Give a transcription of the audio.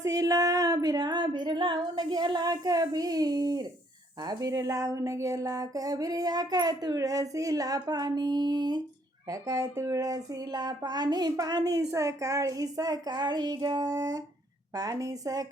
तुळशीला बिरा लावून गेला कबीर, आबीर लावून गेला कबीर. या काय तुळशीला पाणी, या काय तुळशीला पाणी, पाणी सकाळी सकाळी ग, पाणी.